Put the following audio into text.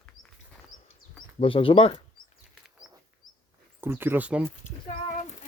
Byłeś na grzybach? Kulki rosną. Tylko.